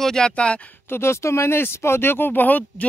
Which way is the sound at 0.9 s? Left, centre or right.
Left.